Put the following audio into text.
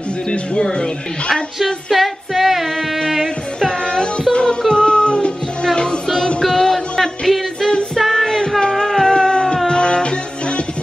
In this world. I just had sex, felt so good, felt so good. My penis inside her.